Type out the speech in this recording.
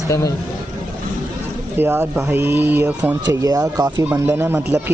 यार भाई ये फ़ोन चाहिए यार, काफ़ी बंदे ने मतलब कि।